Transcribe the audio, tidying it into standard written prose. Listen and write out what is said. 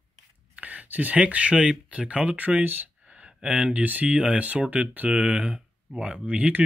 This hex-shaped countertrace, and you see I sorted vehicle